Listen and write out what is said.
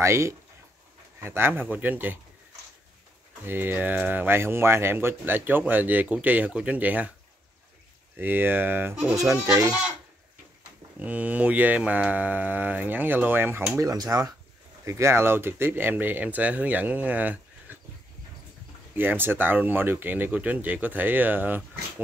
7 28 hả cô chú anh chị. Thì bài hôm qua thì em có đã chốt là về Củ Chi hả cô chú anh chị ha. Thì có một số anh chị mua dê mà nhắn Zalo em không biết làm sao á, thì cứ alo trực tiếp cho em đi, em sẽ hướng dẫn và em sẽ tạo mọi điều kiện để cô chú anh chị có thể.